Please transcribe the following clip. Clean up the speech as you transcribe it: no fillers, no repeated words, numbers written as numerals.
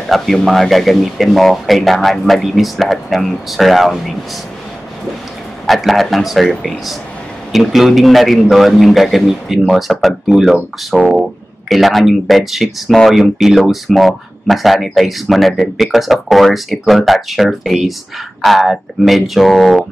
Up yung mga gagamitin mo, kailangan malinis lahat ng surroundings at lahat ng surface. Including na rin doon yung gagamitin mo sa pagtulog. So, kailangan yung bed sheets mo, yung pillows mo, masanitize mo na din because of course, it will touch your face at medyo